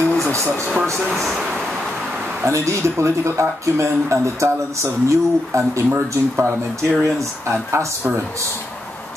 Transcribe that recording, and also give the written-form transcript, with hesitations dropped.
Of such persons, and indeed the political acumen and the talents of new and emerging parliamentarians and aspirants.